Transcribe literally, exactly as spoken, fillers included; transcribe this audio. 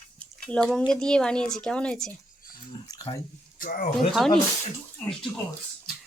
লবঙ্গে দিয়ে বানিয়েছি, কেমন হয়েছে? খাই। তুমি খাওনি? একটু মিষ্টি কম।